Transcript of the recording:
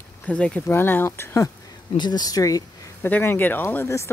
because they could run out into the street. But they're going to get all of this.